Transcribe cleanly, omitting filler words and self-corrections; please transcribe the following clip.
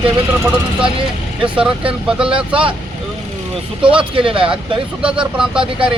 देवेंद्र फडणवीसांनी हे संरक्षण बदलण्याचा सुतोवाच केलेला आहे आणि तरीसुद्धा जर प्रांताधिकारी.